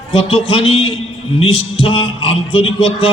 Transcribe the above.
কতখানি নিষ্ঠা, আন্তরিকতা।